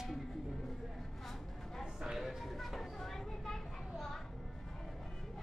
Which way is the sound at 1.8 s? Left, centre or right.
Centre.